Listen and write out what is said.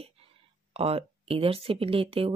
और इधर से भी लेते हुए।